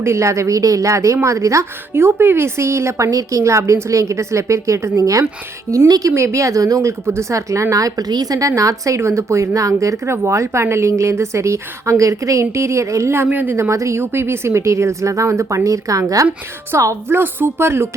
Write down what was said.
இல்லாத வீடே இல்லை. அதே மாதிரி தான் யூபிவிசியில் பண்ணியிருக்கீங்களா அப்படின்னு சொல்லி என்கிட்ட சில பேர் கேட்டிருந்தீங்க. இன்றைக்கி மேபி அது வந்து உங்களுக்கு புதுசாக இருக்கலாம். நான் இப்போ ரீசெண்டாக நார்த் சைடு வந்து போயிருந்தேன். அங்கே இருக்கிற வால் பேனலிங்லேருந்து சரி, அங்கே இருக்கிற இன்டீரியர் எல்லாமே வந்து இந்த மாதிரி யூபிவிசி மெட்டீரியல்ஸில் தான் வந்து பண்ணியிருக்காங்க. ஸோ அவ்வளோ சூப்பர் லுக்.